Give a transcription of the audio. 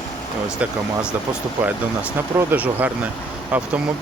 Ось така Mazda поступає до нас на продажу. Гарний автомобіль.